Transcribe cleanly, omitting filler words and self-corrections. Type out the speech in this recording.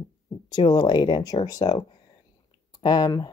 do a little 8-incher. So.